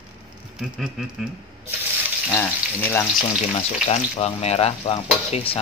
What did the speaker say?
Nah, ini langsung dimasukkan bawang merah, bawang putih.